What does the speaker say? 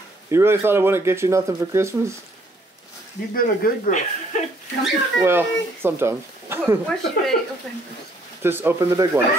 You really thought I wouldn't get you nothing for Christmas? You've been a good girl. Well, sometimes. What should I open first? Just open the big one.